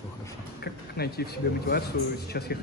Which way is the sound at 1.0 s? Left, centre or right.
Left.